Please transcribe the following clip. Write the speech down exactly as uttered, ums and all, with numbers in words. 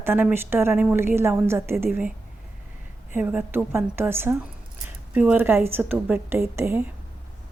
जाताना मिस्टर आणि मुलगी लावून जाते दिवे. हे बघा, तूप आणतो असं प्युअर गाईचं तूप भेटतं इथे हे.